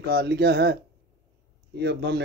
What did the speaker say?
निकाल लिया है। ये अब हमने।